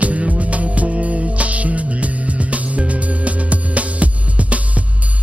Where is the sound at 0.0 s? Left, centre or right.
Right.